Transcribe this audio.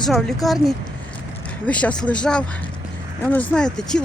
Лежав в лікарні, весь час лежав. І воно, знаєте, тіло.